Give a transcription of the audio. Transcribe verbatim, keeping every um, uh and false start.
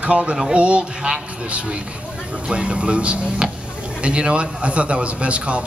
Called an old hack this week for playing the blues. And you know what? I thought that was the best compliment.